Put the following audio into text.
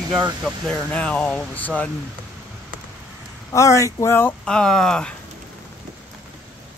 Dark up there now all of a sudden. All right, well,